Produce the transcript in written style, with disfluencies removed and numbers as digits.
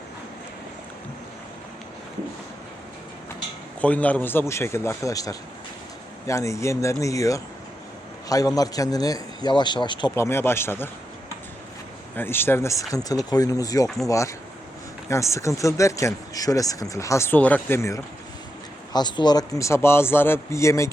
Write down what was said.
Koyunlarımız da bu şekilde arkadaşlar. Yani yemlerini yiyor. Hayvanlar kendini yavaş yavaş toplamaya başladı. Yani içlerinde sıkıntılı koyunumuz yok mu? Var. Yani sıkıntılı derken şöyle sıkıntılı. Hasta olarak demiyorum. Hasta olarak mesela bazıları bir yeme